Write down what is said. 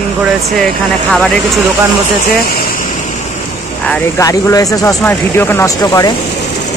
করেছে, এখানে খাবারের কিছু দোকান বসেছে। আর এই গাড়িগুলো এসে সবসময় ভিডিওকে নষ্ট করে।